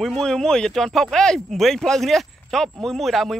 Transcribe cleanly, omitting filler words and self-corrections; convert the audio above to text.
មួយមួយមួយជន់ផុកអេវែងផ្លូវគ្នាចប់មួយមួយដើរមួយ។